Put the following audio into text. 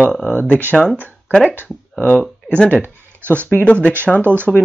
Dikshant, correct? Isn't it? So speed of Dikshant also we